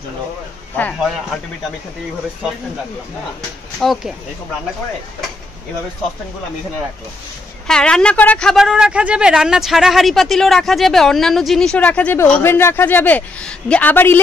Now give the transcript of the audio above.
হ্যাঁ। আলটিমেট আমি এখান থেকে এইভাবে সসপ্যান রাখলাম, হ্যাঁ। ওকে। এরকম রান্না করে এইভাবে সসপ্যানগুলো আমি এখানে রাখলাম। হ্যাঁ, রান্না করা খাবারও রাখা যাবে, রান্না ছাড়া হাঁড়ি পাতিলও রাখা যাবে, অন্যান্য জিনিসও রাখা যাবে, ওভেন রাখা যাবে, আবার।